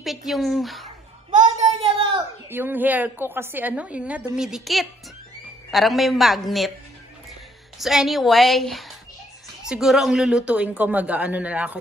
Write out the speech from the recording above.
Ipit yung hair ko kasi ano, yun nga, dumidikit. Parang may magnet. So anyway, siguro ang lulutuin ko, mag-ano na lang ako.